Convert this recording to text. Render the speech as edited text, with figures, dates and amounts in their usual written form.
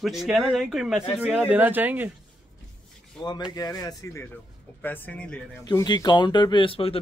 कुछ कहना चाहेंगे, कोई मैसेज वगैरह देना चाहेंगे? वो हमें कह रहे हैं ऐसे ही ले जाओ, वो पैसे नहीं ले रहे हैं। क्योंकि काउंटर पे इस वक्त।